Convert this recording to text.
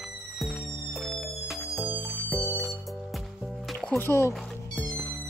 고소.